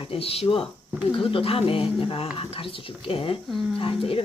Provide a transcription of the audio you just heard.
할 때는 쉬워. 그것도 다음에 내가 가르쳐 줄게. 자, 이제 이래.